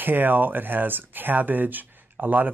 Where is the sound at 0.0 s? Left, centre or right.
Right.